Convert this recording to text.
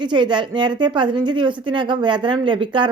ചെയ്താൽ നേരത്തെ 15 ദിവസത്തിനകം വേതനം ലഭിക്കാറുണ്ട്.